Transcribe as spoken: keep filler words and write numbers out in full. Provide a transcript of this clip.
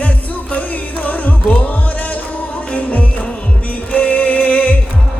കൊയ്തൊരു ഘോരരൂപിണി അംബികേ.